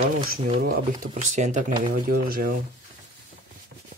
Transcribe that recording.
Volnou šňůru, abych to prostě jen tak nevyhodil, že jo.